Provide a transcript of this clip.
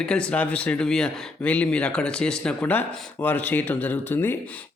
Agriculture officer వెళ్ళి మీరు అక్కడ చేసినా కూడా వారు చేయటం జరుగుతుంది.